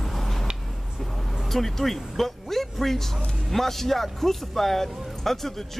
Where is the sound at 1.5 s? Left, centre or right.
Centre.